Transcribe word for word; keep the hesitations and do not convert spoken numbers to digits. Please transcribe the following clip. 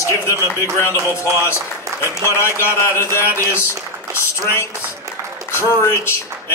Give them a big round of applause. And what I got out of that is strength, courage,